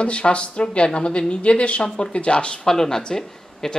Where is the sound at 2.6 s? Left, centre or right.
Centre.